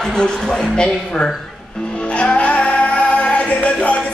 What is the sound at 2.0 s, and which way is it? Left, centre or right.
Music, left.